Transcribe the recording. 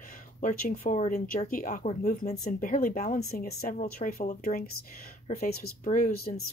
lurching forward in jerky, awkward movements and barely balancing a several trayful of drinks. Her face was bruised and